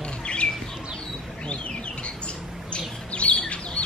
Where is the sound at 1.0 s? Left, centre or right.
Left.